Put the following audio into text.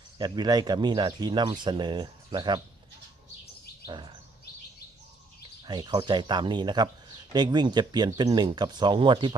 แอดวิไลกับมีหน้าที่นำเสนอนะครับ ให้เข้าใจตามนี้นะครับ เลขวิ่งจะเปลี่ยนเป็น 1 กับ 2 งวดที่